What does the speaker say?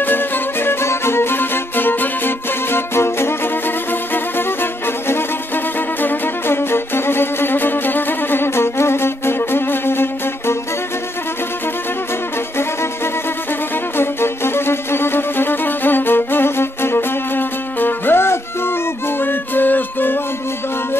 Ne tugujte što vam druga ne.